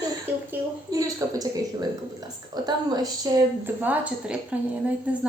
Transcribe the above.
Ілюшка, почекай хвилинку, будь ласка. Отам ще два чи три прання, я навіть не знаю.